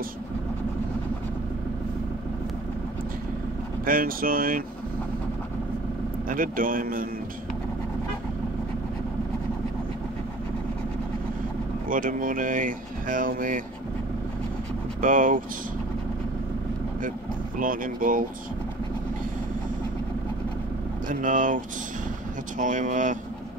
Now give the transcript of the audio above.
Pound sign and a diamond. What a money, helmet, a boat, a lightning bolt, a note, a timer.